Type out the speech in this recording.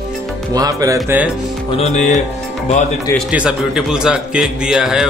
वहाँ पे रहते हैं। उन्होंने ये बहुत ही टेस्टी सा ब्यूटीफुल सा केक दिया है।